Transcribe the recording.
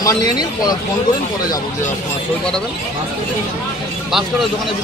আমার নিয়ে নিন, পরে ফোন করুন, পরে যাবো, ছবি পাঠাবেন। বাস করে দোকানে।